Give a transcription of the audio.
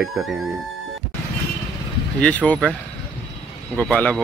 कर रहे हैं। ये शॉप है गोपाला।